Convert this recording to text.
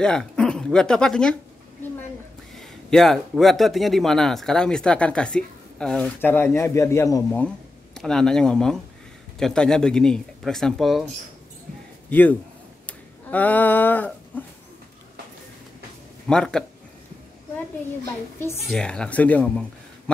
Ya, where itu apa artinya? Di mana? Ya, where itu artinya di mana. Sekarang Mister akan kasih caranya biar dia ngomong, anak-anaknya ngomong. Contohnya begini, for example, you market. Where do you buy fish? Ya, langsung dia ngomong.